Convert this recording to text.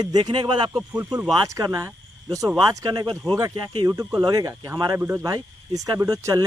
देखने के बाद आपको full full watch करना है। दोस्तों वॉच करने के बाद होगा क्या कि यूट्यूब को लगेगा कि हमारा वीडियो भाई इसका वीडियो चलने।